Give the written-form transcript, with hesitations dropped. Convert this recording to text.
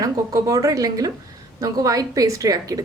Cocoa powder ഇല്ലെങ്കിലും നമുക്ക് white pastry ആക്കി എടുക്കാം.